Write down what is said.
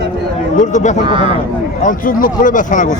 গরু তো বেচার কথা না, এখন চুপ মুখ করে বেচা না।